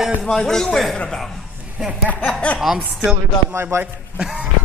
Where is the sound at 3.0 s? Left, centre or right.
Right.